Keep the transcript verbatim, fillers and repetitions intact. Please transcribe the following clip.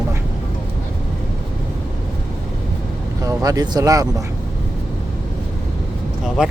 บ่ เขาวัดอิสลามบ่ เขาวัด